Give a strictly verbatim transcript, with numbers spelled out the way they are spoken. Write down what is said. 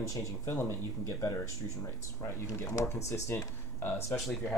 Changing filament, you can get better extrusion rates, right? You can get more consistent, uh, especially if you're